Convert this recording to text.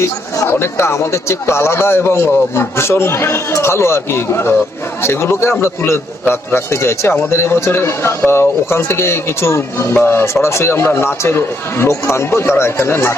অনেকটা আমাদের চেয়ে একটু আলাদা এবং ভীষণ ভালো আর কি, সেগুলোকে আমরা তুলে রাখতে চাইছি। আমাদের এবছরে ওখান থেকে কিছু সরাসরি আমরা নাচের লোক আনবো, যারা এখানে নাচ।